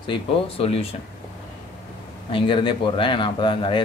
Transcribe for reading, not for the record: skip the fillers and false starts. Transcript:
So இப்போது solution நான் இங்கேருந்தே போடுறேன், நான் அப்போ தான் நிறைய.